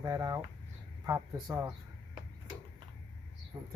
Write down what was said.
That out, pop this off.